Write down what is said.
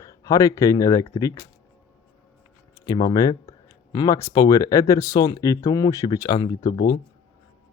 Harry Kane Electric. I mamy Max Power Ederson i tu musi być Unbeatable.